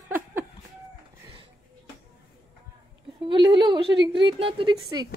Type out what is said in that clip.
Wala, wala siya ni greet na to, Dixie.